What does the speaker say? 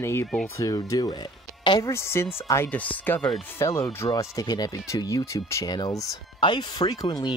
Able to do it. Ever since I discovered fellow Draw Stickman Epic 2 YouTube channels, I frequently